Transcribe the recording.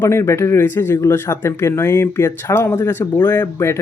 কোম্পানির ব্যাটারি রয়েছে, যেগুলো 7 এম্পিয়ার, 9 এম্পিয়ার ছাড়াও আমাদের কাছে বড় ব্যাটারি।